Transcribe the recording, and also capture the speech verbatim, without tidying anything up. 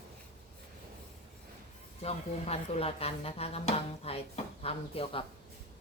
ช่องภูมิพันธ์ตุลากันนะคะกำลังถ่ายทำเกี่ยวกับ